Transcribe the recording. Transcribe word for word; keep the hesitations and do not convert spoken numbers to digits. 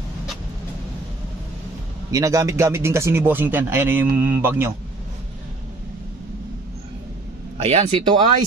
Ginagamit-gamit din kasi ni Bossing Ten. Ayan yung bag nyo. Ayan, so ito ay